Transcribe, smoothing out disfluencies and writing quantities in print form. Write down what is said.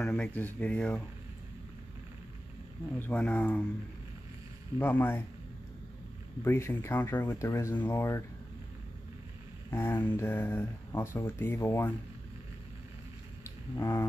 To make this video. It was when about my brief encounter with the Risen Lord and also with the Evil One.